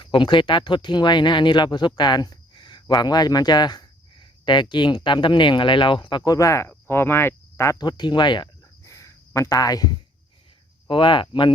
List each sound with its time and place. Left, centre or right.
0.0 s speech: left
6.2 s speech: left
6.7 s speech: left
7.8 s speech: left
8.8 s a sound: left
10.8 s speech: left